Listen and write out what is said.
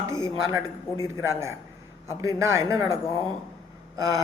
மாநாட்டுக்கு கூடியிருக்கிறாங்க அப்படின்னா என்ன நடக்கும்?